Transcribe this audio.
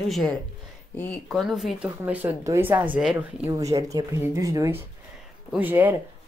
O Gera. E quando o Vitor começou 2-0 e o Gera tinha perdido os dois, o Gera.